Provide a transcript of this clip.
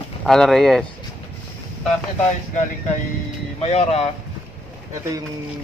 Alan Reyes. Tapos ito is galing kay Mayora. Ito yung